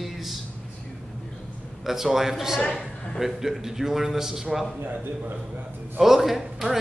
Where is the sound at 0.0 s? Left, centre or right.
Centre.